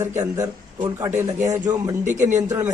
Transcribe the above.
के अंदर तोल कांटे लगे हैं जो मंडी के नियंत्रण में।